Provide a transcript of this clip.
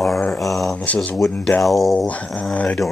This is wooden dowel. I don't